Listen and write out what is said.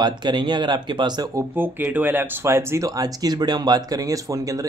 बात करेंगे अगर आपके पास है Oppo K12X 5G, तो आज की इस वीडियो में हम बात करेंगे इस फोन के अंदर।